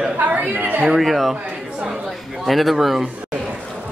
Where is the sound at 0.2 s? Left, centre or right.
Right.